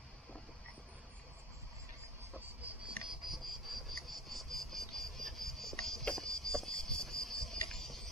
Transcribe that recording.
(no speech)